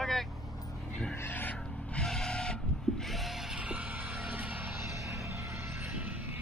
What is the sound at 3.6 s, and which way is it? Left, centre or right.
Music, centre.